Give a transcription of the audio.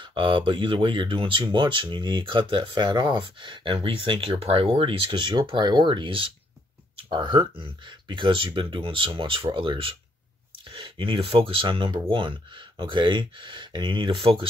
But either way, you're doing too much and you need to cut that fat off and rethink your priorities, because your priorities are hurting because you've been doing so much for others. You need to focus on number one, okay? And you need to focus